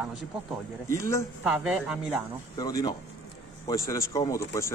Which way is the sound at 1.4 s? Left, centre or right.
Centre.